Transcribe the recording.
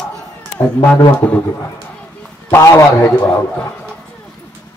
ᱟᱡ ᱢᱟᱱᱣᱟ ᱠᱚ ᱵᱩᱡᱩᱜᱼᱟ, ᱯᱟᱣᱟᱨ ᱦᱤᱡᱩᱜᱼᱟ ᱚᱱᱠᱟ᱾